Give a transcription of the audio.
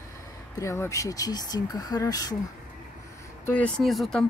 Прям вообще чистенько, хорошо. То я снизу там